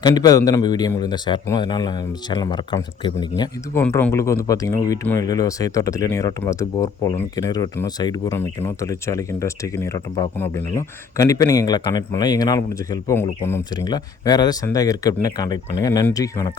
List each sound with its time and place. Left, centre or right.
0.0 s speech: centre